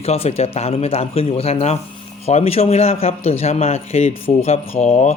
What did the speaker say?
เคราะห์เสร็จจะตามหรือไม่ตามขึ้นอยู่กับท่านนะขอให้มีโชคมีลาภครับตื่นเช้ามาเครดิตฟูครับขอ